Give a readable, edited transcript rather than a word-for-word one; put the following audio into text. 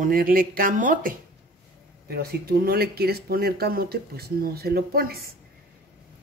Ponerle camote. Pero si tú no le quieres poner camote, pues no se lo pones.